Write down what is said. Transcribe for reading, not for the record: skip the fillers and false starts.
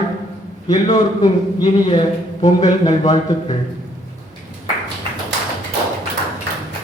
எல்லோருக்கும் இனிய பொங்கல் நல்வாழ்த்துக்கள்.